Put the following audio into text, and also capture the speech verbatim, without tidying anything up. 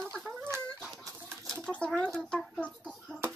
Ito si one and two next is.